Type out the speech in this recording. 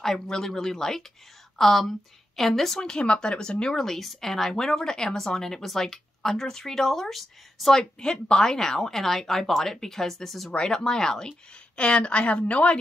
I really, really like. And this one came up that it was a new release, and I went over to Amazon and it was like under $3. So I hit buy now and I bought it because this is right up my alley. And I have no idea.